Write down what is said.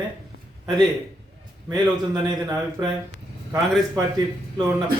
అది మేలు అవుతుందనేది నా అభిప్రాయం. కాంగ్రెస్ పార్టీలో ఉన్న.